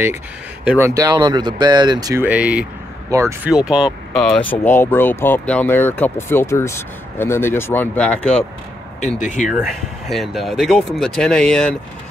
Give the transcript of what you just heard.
They run down under the bed into a large fuel pump. That's a Walbro pump down there, a couple filters, and then they just run back up into here. And they go from the 10AN.